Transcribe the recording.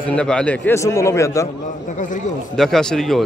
النبي عليك، إيه سنة الأبيض ده؟ ده كاسر جوز. ده كاسر جوز.